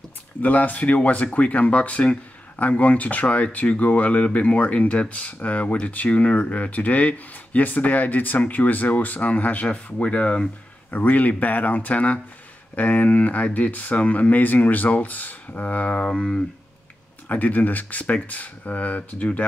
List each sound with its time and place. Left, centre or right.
0.4 s speech: left
10.9 s speech: left
17.3 s speech: left